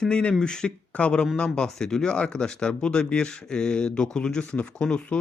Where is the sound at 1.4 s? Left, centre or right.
Centre.